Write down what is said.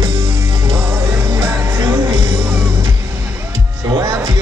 Crawling back to you. So have you.